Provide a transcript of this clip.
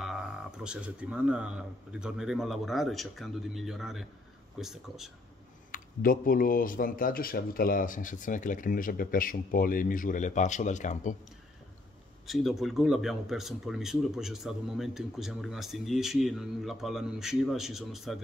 La prossima settimana ritorneremo a lavorare cercando di migliorare queste cose. Dopo lo svantaggio si è avuta la sensazione che la Cremonese abbia perso un po' le misure, le è parso dal campo? Sì, dopo il gol abbiamo perso un po' le misure, poi c'è stato un momento in cui siamo rimasti in 10, la palla non usciva, ci sono state